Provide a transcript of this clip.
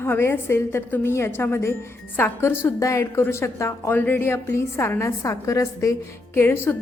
हवे असेल तर तुम्ही याच्यामध्ये साखरसुद्धा ॲड करू शकता. ऑलरेडी आपली सारणात साखर असते, केळसुद्धा.